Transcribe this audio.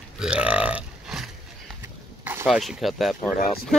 Probably should cut that part out.